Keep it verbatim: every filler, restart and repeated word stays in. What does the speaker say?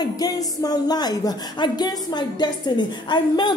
Against my life, against my destiny, I melt.